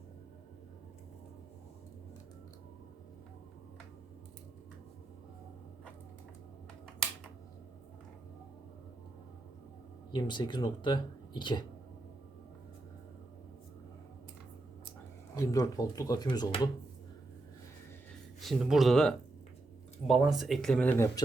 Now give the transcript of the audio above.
28.2 24 voltluk akümüz oldu. Şimdi burada da balans eklemelerini yapacağız.